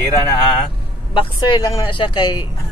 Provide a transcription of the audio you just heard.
Tira na ah. Boxer lang na siya kay.